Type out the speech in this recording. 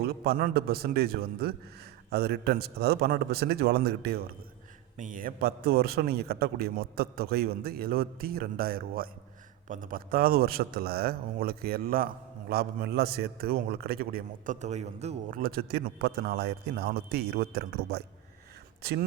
உங்களுக்கு 12% வந்து அது ரிட்டர்ன்ஸ், அதாவது 12% வளர்ந்துக்கிட்டே வருது. நீங்கள் 10 வருஷம் நீங்கள் கட்டக்கூடிய மொத்த தொகை வந்து 72,000 ரூபாய். இப்போ அந்த 10வது வருஷத்தில் உங்களுக்கு எல்லாம் லாபம் எல்லாம் சேர்த்து உங்களுக்கு கிடைக்கக்கூடிய மொத்த தொகை வந்து 1,34,422 ரூபாய். சின்ன.